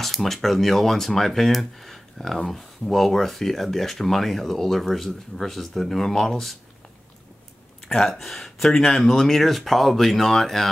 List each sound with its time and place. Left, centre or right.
0.0 s speech: centre
7.9 s speech: centre